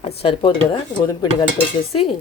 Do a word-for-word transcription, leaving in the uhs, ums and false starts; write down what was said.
అది సరిపోదు కదా, గోధుమ పిండి కలిపేసేసి.